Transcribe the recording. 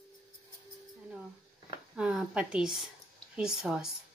Ano, patis, fish sauce.